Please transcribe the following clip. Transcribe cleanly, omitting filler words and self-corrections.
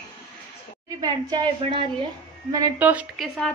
मेरी बहन चाय बना रही है, मैंने टोस्ट के साथ।